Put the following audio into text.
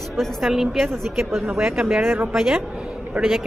Pues están limpias, así que pues me voy a cambiar de ropa ya. Pero ya que